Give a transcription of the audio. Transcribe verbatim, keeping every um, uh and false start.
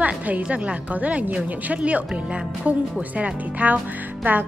Bạn thấy rằng là có rất là nhiều những chất liệu để làm khung của xe đạp thể thao và.